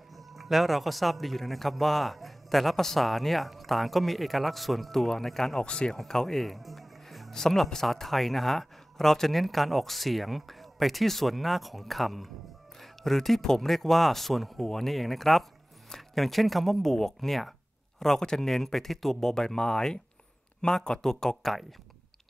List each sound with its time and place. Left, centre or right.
0.1 s speech: centre
5.6 s a man's voice: centre
5.9 s a man's voice: centre